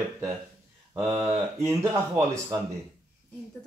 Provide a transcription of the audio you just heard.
Endi ahvolingiz qanday? Endi.